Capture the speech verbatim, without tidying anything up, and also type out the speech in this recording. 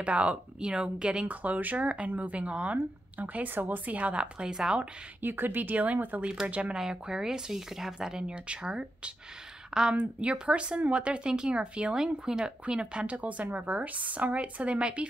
About, you know, getting closure and moving on. Okay, so we'll see how that plays out. You could be dealing with a Libra, Gemini, Aquarius, or you could have that in your chart. Um, your person, what they're thinking or feeling, Queen of, Queen of Pentacles in reverse. All right, so they might be